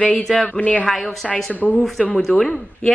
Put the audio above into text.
Weten wanneer hij of zij zijn behoefte moet doen. Je